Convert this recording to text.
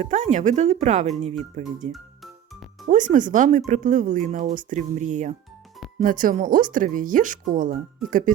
Питання ви дали правильні відповіді. Ось ми з вами припливли на острів Мрія. На цьому острові є школа, і капітан.